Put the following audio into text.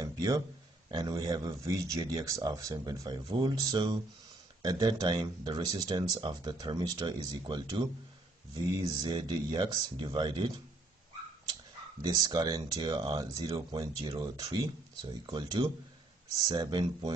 Ampere, and we have a VZX of 7.5 volts. So at that time the resistance of the thermistor is equal to VZX divided this current here 0.03, so equal to 7.